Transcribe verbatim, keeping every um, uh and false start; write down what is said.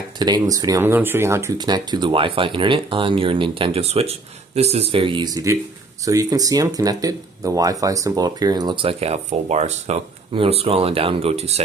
Today in this video, I'm going to show you how to connect to the Wi-Fi internet on your Nintendo Switch. This is very easy to do. So you can see I'm connected. The Wi-Fi symbol up here, and it looks like I have full bars. So I'm going to scroll on down and go to settings.